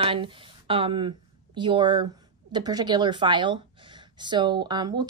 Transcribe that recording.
On the particular file. So we'll